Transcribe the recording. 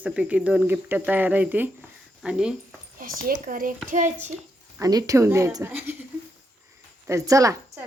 मस्तपैकी दोन गिफ्ट तयार आहे ते आणि अशी एकावर एक ठेवायची. आणि ठेवून द्यायचं. तर चला.